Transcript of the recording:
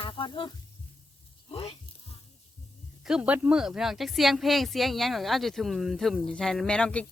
ก่อนเออ คือเบิดมือพี่น้องจักเสียงเพลงเสียงอีหยังก็เอาอยู่ทึมทึมอยู่ใช่แม่น้องกิ๊ก